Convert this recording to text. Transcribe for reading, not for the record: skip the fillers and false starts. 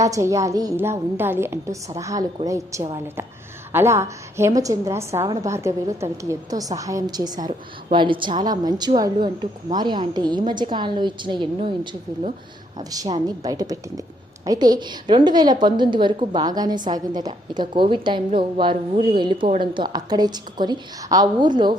చెయ్యాలి, ఇలా ఉండాలి అంటూ సలహాలు కూడా ఇచ్చేవాళ్ళట. అలా హేమచంద్ర, శ్రావణ భార్గవిలు తనకి ఎంతో సహాయం చేశారు. వాళ్ళు చాలా మంచివాళ్ళు అంటూ కుమారి అంటే ఈ మధ్యకాలంలో ఇచ్చిన ఎన్నో ఇంటర్వ్యూల్లో ఆ విషయాన్ని బయటపెట్టింది. అయితే 2019 వరకు బాగానే సాగిందట. ఇక కోవిడ్ టైంలో వారు ఊరు వెళ్ళిపోవడంతో అక్కడే చిక్కుకొని ఆ ఊర్లో